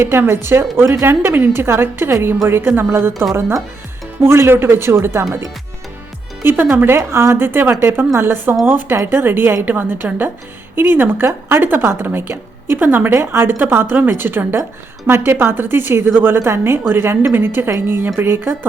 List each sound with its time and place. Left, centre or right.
0.0 s a woman's voice: right
6.4 s a woman's voice: right